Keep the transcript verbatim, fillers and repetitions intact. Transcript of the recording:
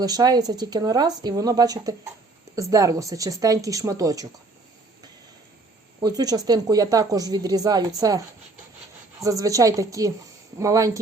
Лишається тільки на раз, і воно, бачите, здерлося, чистенький шматочок. Оцю частинку я також відрізаю. Це зазвичай такі маленькі.